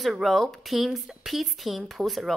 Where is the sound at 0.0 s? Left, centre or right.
Centre.